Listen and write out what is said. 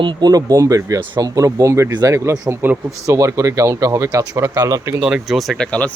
সম্পূর্ণ বোম্বের বিয়াস, সম্পূর্ণ বোম্বের ডিজাইন এগুলো, সম্পূর্ণ খুব সোবার করে গাউনটা হবে কাজ করা। কালারটা কিন্তু অনেক জোস একটা কালার।